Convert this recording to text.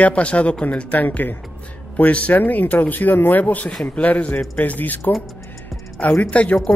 ¿Qué ha pasado con el tanque? Pues se han introducido nuevos ejemplares de pez disco. Ahorita yo